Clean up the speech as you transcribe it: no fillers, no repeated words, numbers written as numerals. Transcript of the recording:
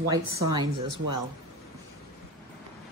White signs as well.